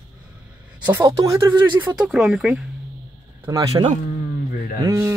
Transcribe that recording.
Só faltou um retrovisorzinho fotocrômico, hein? Tu não acha, não? Verdade.